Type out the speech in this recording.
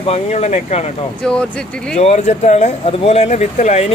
ഭംഗിയുള്ള നെക്കാണ് കേട്ടോ. ജോർജറ്റില്. ജോർജറ്റ് ആണ്. അതുപോലെ തന്നെ വിത്ത് ലൈനിങ്.